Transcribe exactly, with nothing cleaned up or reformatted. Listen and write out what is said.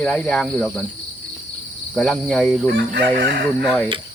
หลายอย่างอยู่ดอกกัน กำลังใหญ่รุ่นใหญ่รุ่นน้อย